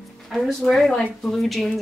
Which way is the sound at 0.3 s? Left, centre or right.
Centre.